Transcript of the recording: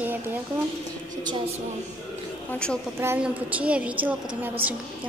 Я бегала. Сейчас он шел по правильному пути, я видела, потом я быстренько.